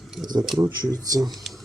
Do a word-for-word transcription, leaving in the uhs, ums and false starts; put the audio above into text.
Закручується.